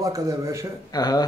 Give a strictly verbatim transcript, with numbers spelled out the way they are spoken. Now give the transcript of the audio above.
Къде беше? Аха.